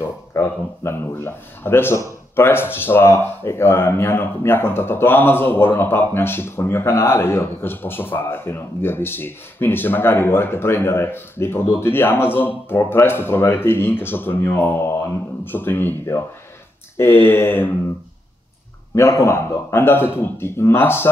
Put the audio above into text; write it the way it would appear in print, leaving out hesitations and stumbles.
Creato dal nulla. Adesso presto ci sarà, mi ha contattato Amazon, vuole una partnership col mio canale, io che cosa posso fare? Che non dir di sì. Quindi se magari volete prendere dei prodotti di Amazon, presto troverete i link sotto i miei video. E mi raccomando, andate tutti in massa.